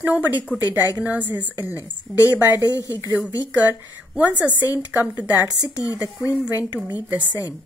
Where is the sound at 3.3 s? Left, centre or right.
Right.